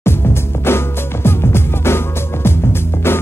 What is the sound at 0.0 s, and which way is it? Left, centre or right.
Music, left.